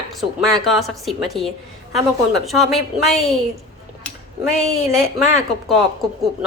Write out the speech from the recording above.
สุกมากก็สัก10 นาที ถ้าบางคนแบบชอบไม่เละมากกรอบๆกรุบๆ